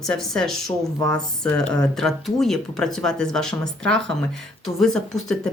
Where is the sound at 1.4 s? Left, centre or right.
Centre.